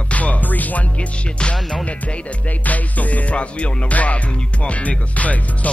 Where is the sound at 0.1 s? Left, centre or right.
Left.